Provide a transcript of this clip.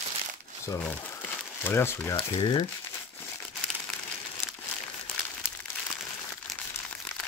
So, what else we got here?